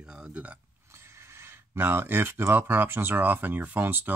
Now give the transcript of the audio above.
do that. Now, if developer options are off and your phone still